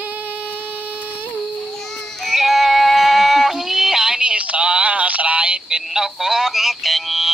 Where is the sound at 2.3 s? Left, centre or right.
Centre; by 5.8 s right.